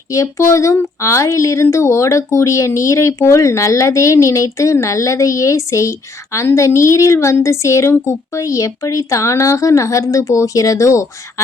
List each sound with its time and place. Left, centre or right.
0.1 s a woman's voice: left